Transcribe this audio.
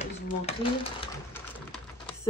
Je vais vous montrer.